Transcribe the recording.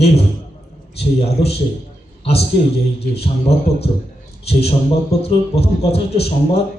নির্ভীক। সেই আদর্শে আজকে যে সংবাদপত্র, সেই সংবাদপত্র প্রথম কথা হচ্ছে সংবাদ।